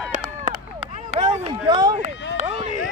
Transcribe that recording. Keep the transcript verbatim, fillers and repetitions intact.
There we go.